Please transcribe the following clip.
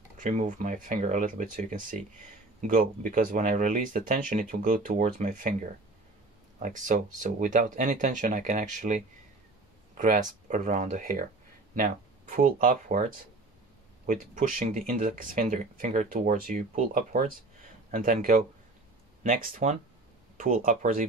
Remove my finger a little bit so you can see. Go, because when I release the tension, it will go towards my finger, like so. So without any tension, I can actually grasp around the hair. Now pull upwards with pushing the index finger towards you. Pull upwards and then go next one, pull upwards.